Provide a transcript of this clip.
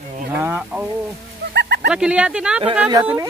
Nah, oh. Lagi liatin apa kamu? Liatin.